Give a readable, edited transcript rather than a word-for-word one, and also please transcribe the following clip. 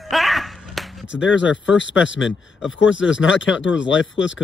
So there's our first specimen. Of course, it does not count towards lifeless because